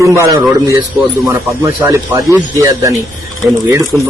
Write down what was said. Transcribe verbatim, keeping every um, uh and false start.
కుటుంబాలను రోడ్డు మీద చేసుకోవద్దు, మన పద్మశాలి పది చేయొద్దని నేను వేడుకుంటున్నాను.